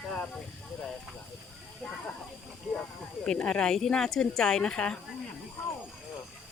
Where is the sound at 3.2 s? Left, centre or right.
Centre.